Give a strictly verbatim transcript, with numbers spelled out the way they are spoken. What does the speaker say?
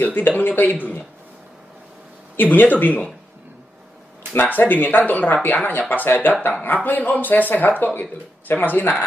Tidak menyukai ibunya. Ibunya tuh bingung. Nah, saya diminta untuk nerapi anaknya. Pas saya datang, ngapain om, saya sehat kok gitu. Saya masih nak.